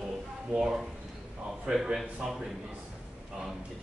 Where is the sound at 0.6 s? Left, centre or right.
Centre.